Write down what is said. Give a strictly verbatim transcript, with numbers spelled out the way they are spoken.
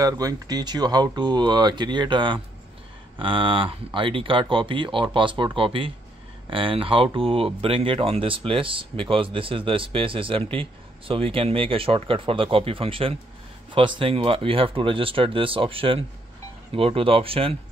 Are going to teach you how to uh, create a uh, I D card copy or passport copy and how to bring it on this place, because this is the space is empty, so we can make a shortcut for the copy function. First thing, we have to register this option. Go to the option.